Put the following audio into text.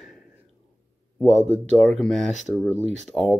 While the Dark Master released all